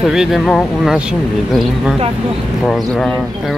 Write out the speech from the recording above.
Se vidimo u našim videima. Tako. Pozdrav. Evo.